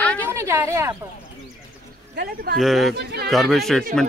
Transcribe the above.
क्यों नहीं जा रहे आप? ये गार्बेज ट्रीटमेंट।